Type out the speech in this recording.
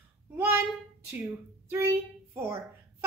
1, 2, 3, 4,